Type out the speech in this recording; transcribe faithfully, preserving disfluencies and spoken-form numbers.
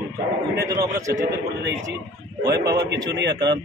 ওইটার জন্য আমরা সচেতন করতে চাইছি, ভয় পাওয়ার কিছু নেই। আক্রান্ত।